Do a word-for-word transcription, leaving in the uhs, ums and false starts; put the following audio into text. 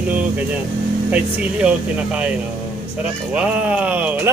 Ganyan. Kahit sili, oh, kinakain. Oh, sarap. Wow! Wala.